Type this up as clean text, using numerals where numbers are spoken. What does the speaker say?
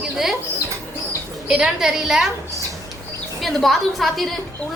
இது என்னன்னு தெரியல. அந்த பாத்ரூம் சாத்திரு.